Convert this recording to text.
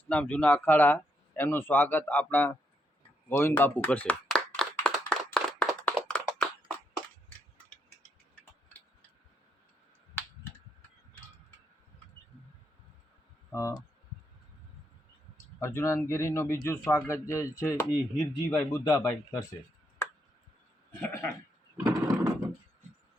નામ જૂના અખાડા, એમનું સ્વાગત આપણા ગોવિંદ બાપુ કરશે. અર્જુનાનંદ ગિરિનું બીજું સ્વાગત જે છે એ હિરજીભાઈ બુદ્ધાભાઈ કરશે.